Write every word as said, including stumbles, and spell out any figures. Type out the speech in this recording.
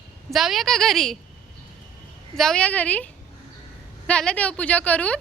जाऊया का घरी? जाऊया घरी. झालं देवपूजा करून?